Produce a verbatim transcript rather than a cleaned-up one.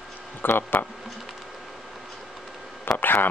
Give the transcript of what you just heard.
ก็ปรับ ปรับ time.